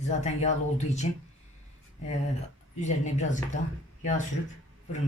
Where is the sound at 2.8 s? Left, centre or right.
Centre.